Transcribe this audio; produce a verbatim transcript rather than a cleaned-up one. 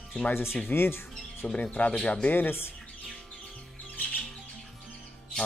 De mais esse vídeo sobre a entrada de abelhas.